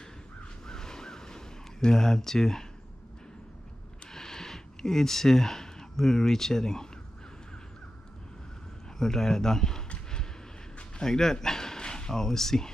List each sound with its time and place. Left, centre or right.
0.7 s a sound: left
4.1 s speech: centre
8.9 s speech: centre
11.0 s speech: centre
11.4 s dog: centre